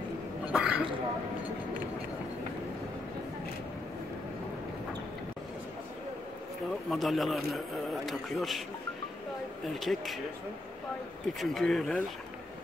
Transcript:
Madalyalarını takıyor. Erkek üçüncüler.